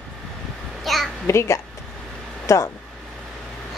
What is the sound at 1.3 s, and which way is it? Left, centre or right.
Speech, left.